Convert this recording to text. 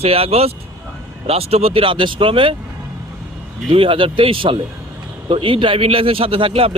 August রাষ্ট্রপতির আদেশক্রমে 2023 সালে। তো এই ড্রাইভিং লাইসেন্স সাথে থাকলে আপনি